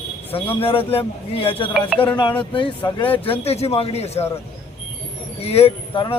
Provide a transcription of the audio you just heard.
संगमनेरातल्या मी याच्यात राजकारण आणत नाही, सगळ्या जनतेची मागणी आहे शहरात की एक तरणा.